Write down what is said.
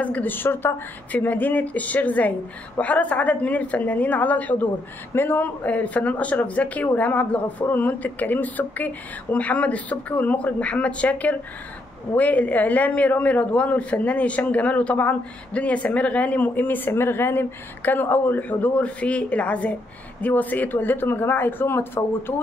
مسجد الشرطة في مدينة الشيخ زايد. وحرص عدد من الفنانين على الحضور، منهم الفنان أشرف زكي وريهام عبد الغفور والمنتج كريم السبكي ومحمد السبكي والمخرج محمد شاكر والإعلامي رامي رضوان والفنان هشام جمال، وطبعا دنيا سمير غانم وإيمي سمير غانم كانوا أول حضور في العزاء. دي وصية والدتهم يا جماعة، قالت لهم ما تفوتوش.